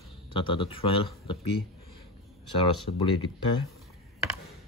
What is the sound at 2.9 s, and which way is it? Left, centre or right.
Speech, left.